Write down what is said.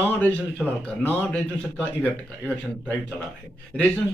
Non resident फिलहाल का, non residents का इविक्शन ड्राइव चला रहे हैं। रेजिडेंट्स।